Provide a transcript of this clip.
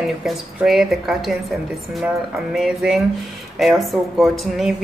And you can spray the curtains and they smell amazing. I also got Nivea.